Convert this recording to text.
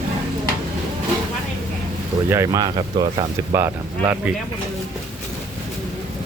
ตัวใหญ่มากครับตัว 30 บาทครับราดพริก แล้วหมดเลย